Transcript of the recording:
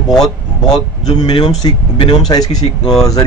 बहुत बहुत जो मिनिमम साइज की जरी।